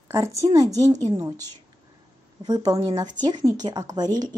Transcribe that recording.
Картина «День и ночь» выполнена в технике акварель.